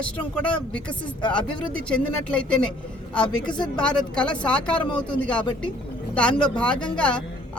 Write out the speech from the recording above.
రాష్ట్రం కూడా అభివృద్ధి చెందినట్లయితేనే ఆ వికసిత్ భారత్ కళ సాకారం అవుతుంది. కాబట్టి దానిలో భాగంగా.